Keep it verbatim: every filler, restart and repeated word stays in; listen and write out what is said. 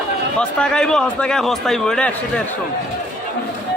হস্তা খাইবো, হস্তা খাই হস্তাইবো, এটা একশোতে একশো।